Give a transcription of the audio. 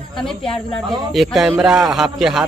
हमें प्यार दुलार दे रहे हैं। ये कैमरा आपके हाथ।